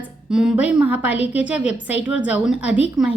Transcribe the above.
मुंबई महापालिकेच्या वेबसाईटवर जाऊन अधिक माहिती.